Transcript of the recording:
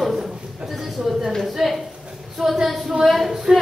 什么，这是说真的。所以说真说虽然。